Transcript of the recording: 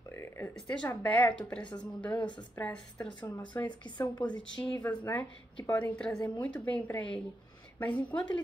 Esteja aberto para essas mudanças, para essas transformações que são positivas, né? Que podem trazer muito bem para ele. Mas enquanto ele